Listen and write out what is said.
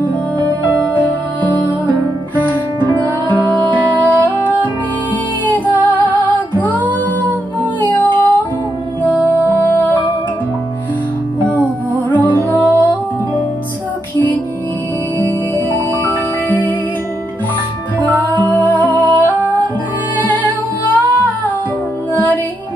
涙ぐむようなおぼろの月に鐘は鳴り。